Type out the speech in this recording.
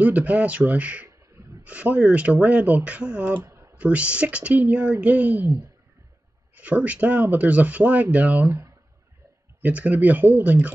Elude the pass rush. Fires to Randall Cobb for 16-yard gain. First down, but there's a flag down. It's going to be a holding.